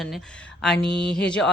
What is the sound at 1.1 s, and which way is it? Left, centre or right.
Speech, centre.